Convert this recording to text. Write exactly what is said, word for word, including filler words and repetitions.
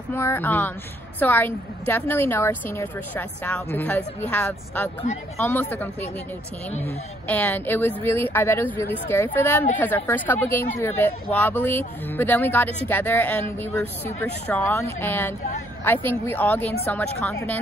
More. Mm-hmm. Um, so I definitely know our seniors were stressed out mm-hmm. because we have a com- almost a completely new team, mm-hmm. and it was really, I bet it was really scary for them because our first couple games we were a bit wobbly, mm-hmm. but then we got it together and we were super strong, and I think we all gained so much confidence.